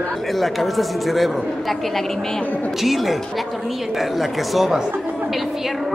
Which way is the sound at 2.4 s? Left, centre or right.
Left.